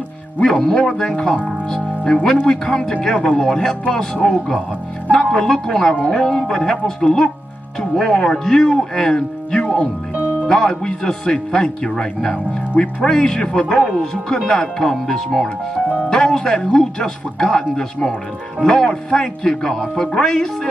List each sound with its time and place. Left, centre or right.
0.4 s speech: centre